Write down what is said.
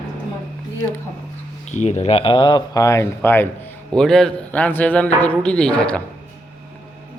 তোমার প্রিয় খাবার। কি এটা? Fine fine. ওইটা রাঁধছে জানলে তো রুটি দিয়েই খেতাম।